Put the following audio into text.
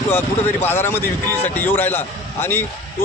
कुठंतरी बाजारामध्ये विक्रीसाठी येऊ राहिला आणि तो.